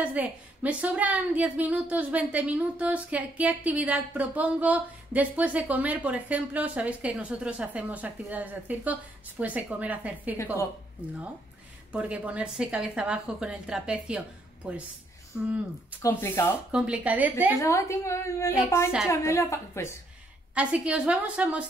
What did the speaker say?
De me sobran 10 minutos, 20 minutos, ¿qué actividad propongo después de comer, por ejemplo? Sabéis que nosotros hacemos actividades de circo, después de comer hacer circo, no, porque ponerse cabeza abajo con el trapecio, pues complicado. Complicadete. Después, ay, tengo la pancha, la pancha. Pues. Así que os vamos a mostrar.